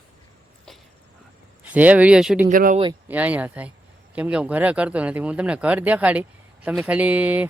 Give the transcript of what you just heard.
જે video shooting કરવા હોય એ અહીંયા થાય, કેમ કે હું ઘરે કરતો નથી. હું તમને ઘર દેખાડી, તમે ખાલી.